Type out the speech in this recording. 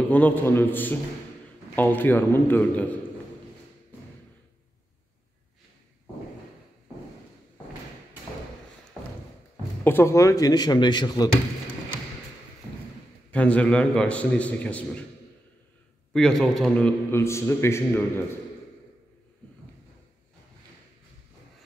Qonaq otağının ölçüsü 6,5-ın 4-ədir. Otaqları geniş, həm də işıqlıdır. Pəncərələrin qarşısını heç nə kəsmir. Bu yataq otağının ölçüsü də 5-in 4-ədir.